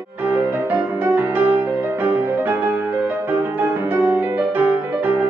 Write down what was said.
(no speech)